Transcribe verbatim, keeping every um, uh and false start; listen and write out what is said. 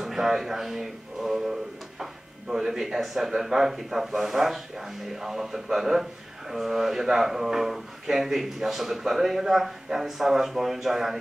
Yani e, böyle bir eserler var, kitaplar var, yani anlattıkları e, ya da e, kendi yaşadıkları ya da yani savaş boyunca yani.